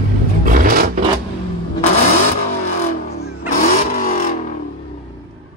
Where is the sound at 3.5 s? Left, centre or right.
Left.